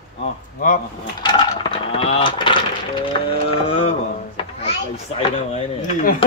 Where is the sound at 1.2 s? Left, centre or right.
Centre.